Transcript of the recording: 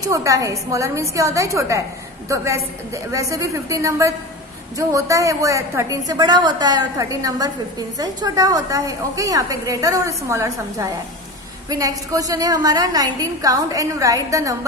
छोटा है। Smaller means क्या होता है? छोटा है। तो वैसे भी 15 नंबर जो होता है वो 13 से बड़ा होता है और 13 नंबर 15 से छोटा होता है। ओके, यहाँ पे ग्रेटर और स्मॉलर समझाया है। फिर नेक्स्ट क्वेश्चन है हमारा 19, count and write the number।